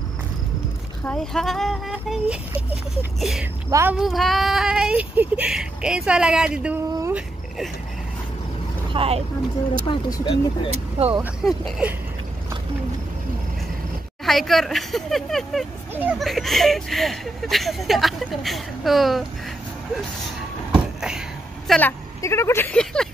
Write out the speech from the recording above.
हाय हाय बाबू भाई, कैसा लगा दीदू? हाय. आमच्या एवढं पहाटे शूटिंग घेतात. हो, हाय कर. हो, चला तिकडे कुठे गेला?